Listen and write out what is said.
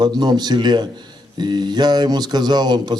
В одном селе. И я ему сказал, он.